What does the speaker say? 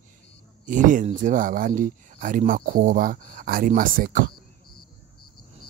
irenze ba bandi ari makoba, ari maseka.